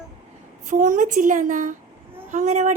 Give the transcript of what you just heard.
Phone വെച്ചില്ല എന്നാ? അംഗനവാടി.